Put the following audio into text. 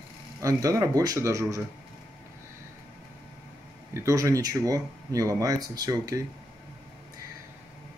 А, да, наверное, больше даже уже. И тоже ничего, не ломается, все окей.